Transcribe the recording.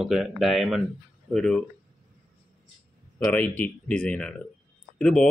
നമുക്ക് ഡയമണ്ട് ഒരു വെറൈറ്റി ഡിസൈനാണ് ഇത്.